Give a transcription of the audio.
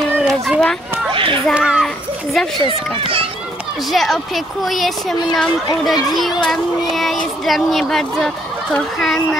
Urodziła, za wszystko. Że opiekuje się mną, urodziła mnie, jest dla mnie bardzo kochana.